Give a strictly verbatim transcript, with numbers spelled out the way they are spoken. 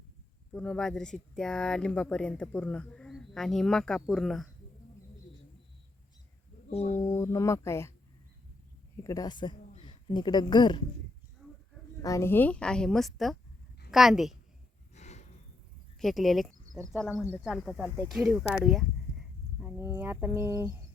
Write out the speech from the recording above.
पूर्ण बाजरी शेत त्या लिंबापर्यंत पूर्ण आणि मका पूर्ण पूर्ण मका या इकडं असं आणि इकडं घर आणि हे आहे मस्त कांदे फेकलेले. तर चला म्हणलं चालता चालता एक व्हिडिओ काढूया. आणि आता मी.